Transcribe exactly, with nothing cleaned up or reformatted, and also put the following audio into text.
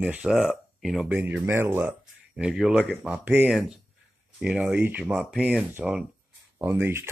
This up, you know, bend your metal up. And if you look at my pins, you know, each of my pins on, on these